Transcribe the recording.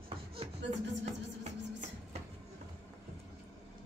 بز، بز، بز.